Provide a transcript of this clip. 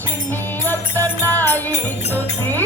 नियत नाही सुधी.